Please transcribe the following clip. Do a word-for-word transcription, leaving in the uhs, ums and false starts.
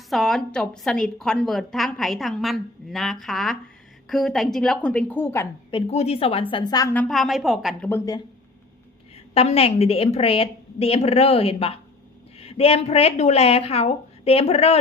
ซ้อนจบสนิท convert ทางไผทางมันนะคะ คือแต่จริงๆแล้วคุณเป็นคู่กัน เป็นคู่ที่สวรรค์สรรสร้างน้ำผ้าไม่พอกันกับเบิ้งเด้อ ตำแหน่ง The Empress The Emperor เห็นปะ The Empress ดูแลเขา The Emperor.